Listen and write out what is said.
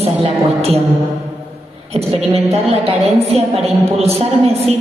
Esa es la cuestión. Experimentar la carencia para impulsarme así.